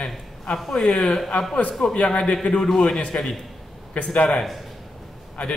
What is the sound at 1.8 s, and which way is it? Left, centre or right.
Speech, left.